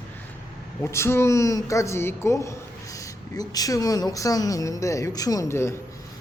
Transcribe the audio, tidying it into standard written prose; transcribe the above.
5층까지 있고 6층은 옥상 있는데 6층은 이제